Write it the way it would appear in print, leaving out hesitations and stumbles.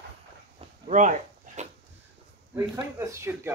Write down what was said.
Right. We think this should go.